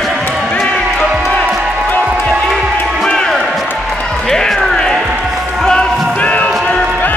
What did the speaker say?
Main event of the evening winner, Gary the Silverback.